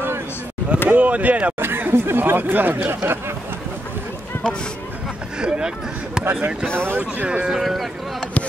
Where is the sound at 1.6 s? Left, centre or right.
Right.